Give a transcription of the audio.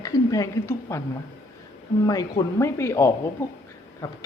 ขึ้นแพงขึ้นทุกวันวะ ทำไมคนไม่ไปออกรถพวกขับ